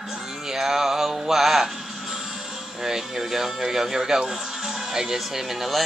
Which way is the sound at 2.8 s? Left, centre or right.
Centre.